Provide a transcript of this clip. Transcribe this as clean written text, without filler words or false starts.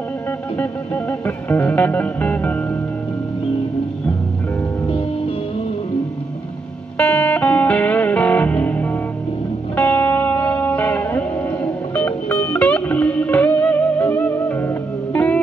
(no speech)